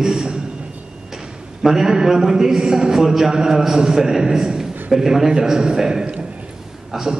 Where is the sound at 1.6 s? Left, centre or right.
Centre.